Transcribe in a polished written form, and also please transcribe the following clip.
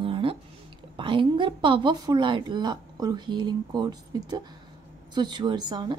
ആണ്. ഭയങ്കര പവർഫുള്ളായിട്ടുള്ള ഒരു healing codes with switch words ആണ്.